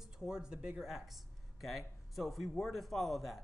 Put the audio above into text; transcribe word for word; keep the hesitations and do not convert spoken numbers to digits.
Towards the bigger x, okay? So if we were to follow that,